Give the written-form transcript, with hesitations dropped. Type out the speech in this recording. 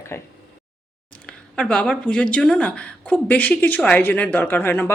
আর বাবার পুজোর জন্য না খুব বেশি কিছু আয়োজনের দরকার হয় না।